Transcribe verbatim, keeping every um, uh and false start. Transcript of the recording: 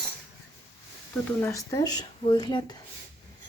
Тут у нас теж вигляд.